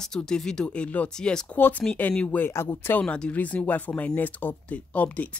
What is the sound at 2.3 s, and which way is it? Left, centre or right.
Speech, left.